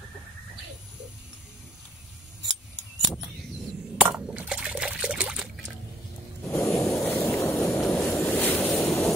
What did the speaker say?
(no speech)